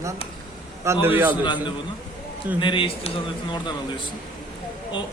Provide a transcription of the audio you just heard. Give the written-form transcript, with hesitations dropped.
Randevuyu Alıyorsun alıyorsun. randevunu. Nereye istiyorsan zaten oradan alıyorsun. O.